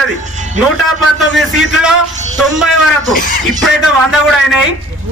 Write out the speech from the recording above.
119 సీట్లలో 90 వరకు, ఇప్పుడైతే 100 కూడా అయినాయి.